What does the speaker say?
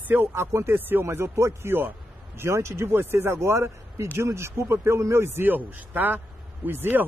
Aconteceu, mas eu tô aqui, ó, diante de vocês agora, pedindo desculpa pelos meus erros, tá? Os erros.